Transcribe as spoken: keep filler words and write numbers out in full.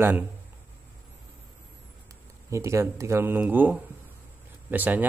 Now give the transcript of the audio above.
Ini tinggal, tinggal menunggu. Biasanya.